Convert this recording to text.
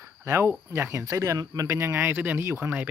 แล้วอยากเห็นไส้เดือนมันเป็นยังไงไส้เดือนที่อยู่ข้างใน